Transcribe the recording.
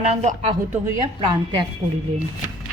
আহত হইয়া প্রাণ ত্যাগ করিলেন।